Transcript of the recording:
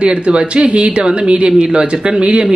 எடுத்து வச்சு ஹீட்டை வந்து மீடியம் ஹீட்டில் வச்சுருக்கேன். மீடியம்.